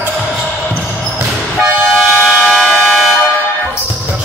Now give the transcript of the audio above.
(no speech)